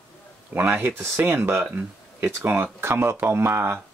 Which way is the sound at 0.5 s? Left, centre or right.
Right.